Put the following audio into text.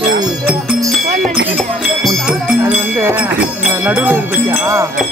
அது வந்து நடுவில் இருக்கு பத்தியா?